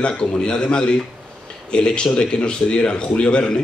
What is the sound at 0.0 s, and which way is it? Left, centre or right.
Speech, left.